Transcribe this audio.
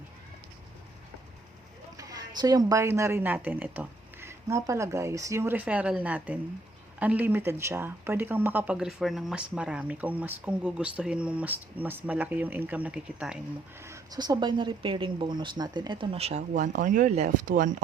So, yung binary natin, ito. Nga pala guys, yung referral natin, unlimited siya. Pwede kang makapag-refer ng mas marami kung gugustuhin mo mas malaki yung income na kikitain mo. So, sa binary pairing bonus natin, ito na siya. One on your left, one